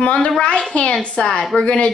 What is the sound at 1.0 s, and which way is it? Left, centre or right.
Speech, left.